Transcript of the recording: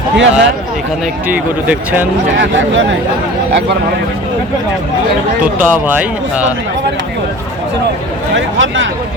আর এখানে একটি গরু দেখছেন তোতা ভাই।